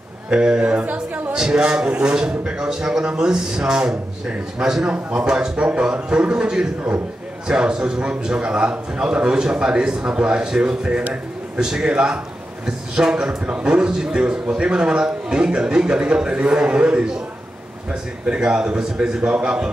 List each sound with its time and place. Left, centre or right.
0.3 s a man's voice: centre
1.3 s a man's voice: centre
4.8 s a man's voice: right
18.2 s a man's voice: centre